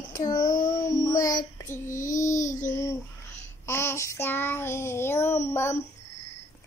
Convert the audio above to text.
Tomatinho, essa é uma.